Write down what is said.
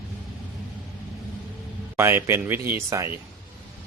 ไปเป็นวิธีใส่